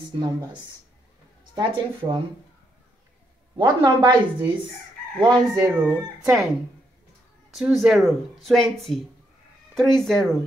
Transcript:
Numbers. Starting from, what number is this? 1 0 10, 2 0 20, 3 0.